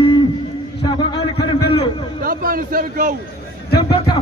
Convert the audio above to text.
Shagon Ali Kanin Bello. Dabban Sarkau. Dan baka.